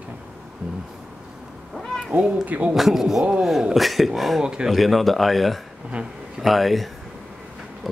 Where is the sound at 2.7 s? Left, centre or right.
Centre.